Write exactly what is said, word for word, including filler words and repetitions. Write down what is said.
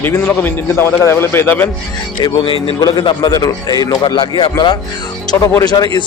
বিভিন্ন রকম ইঞ্জিন কিন্তু আমাদের কাছে অ্যাভেলেবল পেয়ে যাবেন এবং এই ইঞ্জিনগুলো কিন্তু আপনাদের এই নৌকার লাগিয়ে আপনারা ছোট পরিসরে।